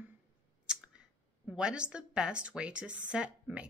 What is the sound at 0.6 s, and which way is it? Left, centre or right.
Clicking, centre.